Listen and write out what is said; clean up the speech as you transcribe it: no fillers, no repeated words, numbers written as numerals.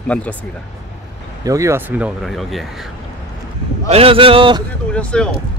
만들었습니다. 여기 왔습니다. 오늘은 여기에. 안녕하세요. 어디도 오셨어요?